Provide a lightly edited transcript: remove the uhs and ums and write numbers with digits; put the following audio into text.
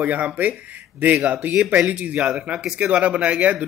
यहाँ पे देगा। तो ये पहली चीज याद रखना, किसके द्वारा बनाया गया है?